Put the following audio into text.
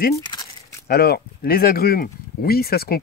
Alors, les agrumes, oui, ça se